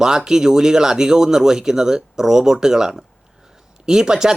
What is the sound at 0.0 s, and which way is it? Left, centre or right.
Speech, centre.